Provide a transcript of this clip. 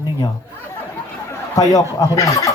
Ninyo. Kayo, ako na.